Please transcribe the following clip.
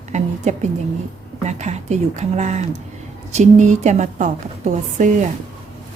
อันนี้จะเป็นอย่างนี้นะคะ จะอยู่ข้างล่าง ชิ้นนี้จะมาต่อกับตัวเสื้อ